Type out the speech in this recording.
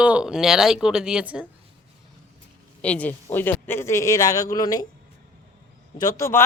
ন্যাড়াই করে দিয়েছে। এই যে ওই দেখেছে, এই রাগাগুলো নেই। যতবার।